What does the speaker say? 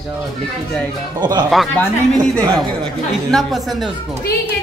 और लेके जाएगा, बांधने भी नहीं देगा वो, इतना पसंद है उसको।